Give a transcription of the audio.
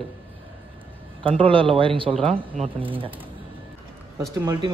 கண்ட்ரோலரில் wiring சொல்கிறேன், note பண்ணிக்கோங்க. First multi.